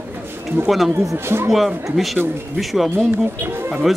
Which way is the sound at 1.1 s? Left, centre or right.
Right.